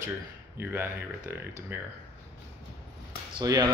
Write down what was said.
Your vanity right there, the mirror. So yeah.